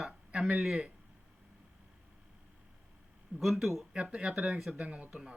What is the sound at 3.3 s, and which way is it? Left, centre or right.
Speech, centre.